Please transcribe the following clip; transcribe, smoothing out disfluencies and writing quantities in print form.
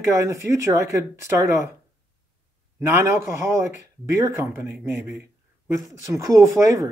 In the future, I could start a non-alcoholic beer company, maybe, with some cool flavors.